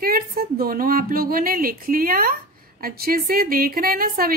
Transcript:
Kids, दोनों आप लोगों ने लिख लिया? अच्छे से देख रहे हैं ना सब?